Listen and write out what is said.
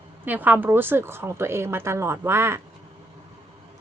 ในความรู้สึกของตัวเองมาตลอดว่า